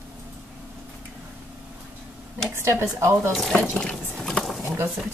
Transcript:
Next up is all those veggies. In goes the